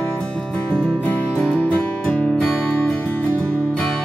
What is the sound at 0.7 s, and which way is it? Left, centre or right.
Music, centre.